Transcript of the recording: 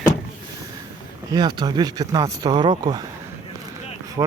І автомобіль 15-го року.